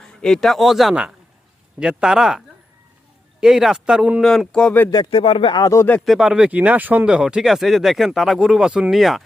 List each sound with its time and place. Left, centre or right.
0.0 s a man's voice: centre
3.4 s speech: centre
4.2 s speech: centre
4.9 s speech: left
5.6 s speech: left
6.1 s speech: centre